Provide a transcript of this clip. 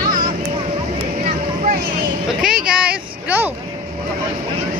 Okay, guys, go.